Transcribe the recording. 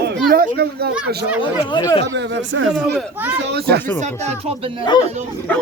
Bırak kalkış abi. Abi versene. Koşturma, koşturma.